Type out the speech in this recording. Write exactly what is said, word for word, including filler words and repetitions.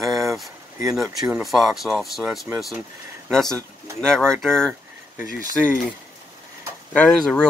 Have he ended up chewing the fox off, so that's missing. And that's a, that right there, as you see, that is a real.